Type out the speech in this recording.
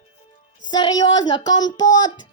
Серйозно, Компот?